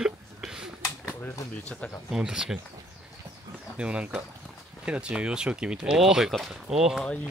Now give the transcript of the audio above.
俺が全部言っちゃったか。うん、確かに。でもなんかテラチの幼少期みたいでかっこよかった。お。あー、いい。